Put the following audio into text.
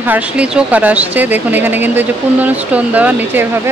হার্শলি choker আসছে। দেখুন এখানে কিন্তু এই যে কুন্দন স্টোন দেওয়া নিচে এভাবে।